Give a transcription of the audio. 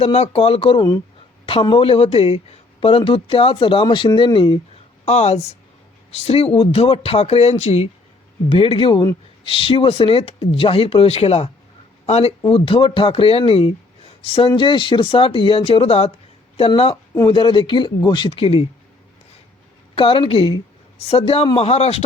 त्यांना कॉल करून थांबवले होते, परंतु त्याच राम शिंदेंनी आज श्री उद्धव ठाकरे यांची भेट घेऊन शिवसेनेत जाहीर प्रवेश केला आणि उद्धव ठाकरे यांनी संजय शिरसाट यांच्या विरोधात त्यांना उमेदवारी देखील घोषित केली. कारण की सध्या महाराष्ट्र.